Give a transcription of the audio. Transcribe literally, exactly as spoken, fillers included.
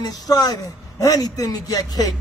And striving, anything to get cake.